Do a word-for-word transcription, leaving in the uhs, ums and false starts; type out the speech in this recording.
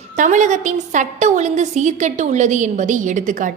தமிழகத்தின் சட்ட ஒழுங்கு சீர்கெட்டு உள்ளது என்பது எடுத்துக்காட்டு.